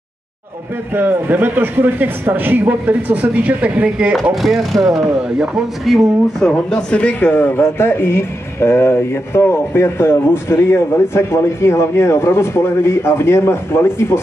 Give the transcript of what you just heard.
Opět jdeme trošku do těch starších vod, tedy co se týče techniky, opět japonský vůz Honda Civic VTI. Je to opět vůz, který je velice kvalitní, hlavně opravdu spolehlivý a v něm kvalitní.